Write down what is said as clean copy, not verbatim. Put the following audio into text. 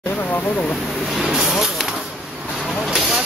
往后走了，往后走了，往后走。